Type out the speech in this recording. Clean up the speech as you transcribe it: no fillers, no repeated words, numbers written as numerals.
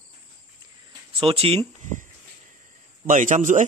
Số 9 750.